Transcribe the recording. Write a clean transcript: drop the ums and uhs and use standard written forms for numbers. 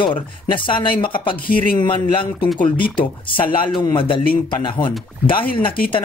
Na sana'y makapag-hearing man lang tungkol dito sa lalong madaling panahon. Dahil nakita